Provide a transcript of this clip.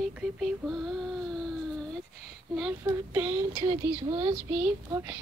Creepy woods. Never been to these woods before.